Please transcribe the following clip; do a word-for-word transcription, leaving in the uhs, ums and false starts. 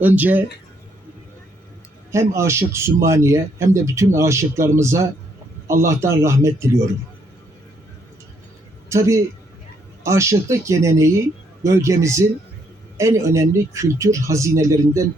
Önce hem Aşık Sümmani'ye hem de bütün aşıklarımıza Allah'tan rahmet diliyorum. Tabi aşıklık geleneği bölgemizin en önemli kültür hazinelerinden.